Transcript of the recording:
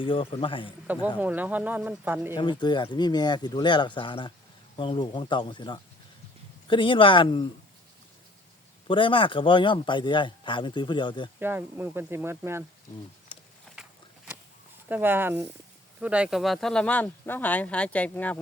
อยู่เพิ่นมาให้ ก็บ่ฮู้แล้วเฮานอนมันฝันเอง แต่มีตุ้ยอาจจะมีแม่ที่ดูแลรักษานะห่วงลูกห่วงเต้าจังซี่เนาะคือได้ยินว่าอันผู้ใดมากก็บ่ยอมไปติยายถามเป็นตุ้ยผู้เดียวติ ยายมือเพิ่นสิหมดแม่น อืม แต่ว่าหั่นผู้ใดก็ว่าทรมานแล้วหายใจงับ